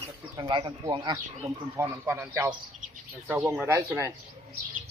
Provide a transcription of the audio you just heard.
ศักดิ์สิทธิ์ทั้งหลายทั้งปวง อ่ะ อุดมสมพรอันก่อนอันเจ้า อย่างเสาวงละได้สุนัย